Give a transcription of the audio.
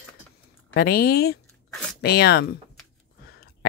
Ready? Bam.